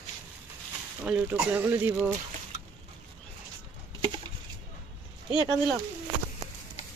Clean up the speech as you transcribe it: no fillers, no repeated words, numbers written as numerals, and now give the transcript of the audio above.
আলু টুকরাগুলো দিব। এই এখান দিলাম।